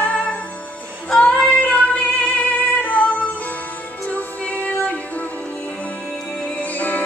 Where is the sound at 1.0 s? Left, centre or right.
Centre.